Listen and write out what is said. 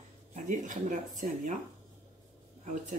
هذه الخمرة الثانية عاوتاني.